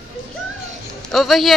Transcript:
Over here.